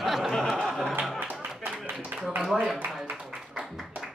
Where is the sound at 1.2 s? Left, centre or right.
Right.